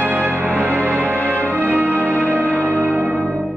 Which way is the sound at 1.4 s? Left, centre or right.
Right.